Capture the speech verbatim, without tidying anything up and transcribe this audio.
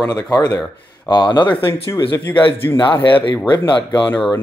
Front of the car there. Uh, another thing too is if you guys do not have a rivnut gun or a